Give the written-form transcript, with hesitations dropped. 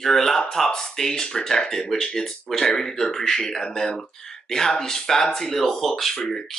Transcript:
Your laptop stays protected, which I really do appreciate. And then they have these fancy little hooks for your